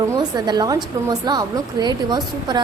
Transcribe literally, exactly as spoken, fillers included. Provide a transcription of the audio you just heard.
Promos, அந்த launch ப்ரொமோஸ்லாம் அவ்வளோ க்ரியேட்டிவாக சூப்பராக.